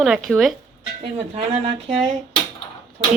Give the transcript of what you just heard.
નાખ્યું એ? એમાં ધાણા નાખ્યા હે. થોડું.